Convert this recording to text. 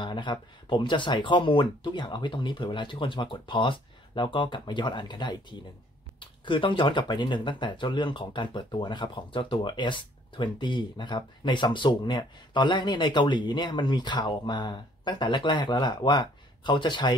นะครับ ผมจะใส่ข้อมูลทุกอย่างเอาไว้ตรงนี้เผื่อเวลาที่คนจะมากด pause แล้วก็กลับมาย้อนอ่านกันได้อีกทีหนึ่ง คือต้องย้อนกลับไปนิดนึงตั้งแต่เจ้าเรื่องของการเปิดตัวนะครับของเจ้าตัว S20 นะครับในซัมซุงเนี่ยตอนแรกเนี่ยในเกาหลีเนี่ยมันมีข่าวออกมาตั้งแต่แรก ๆ แล้วล่ะว่าเขาจะใช้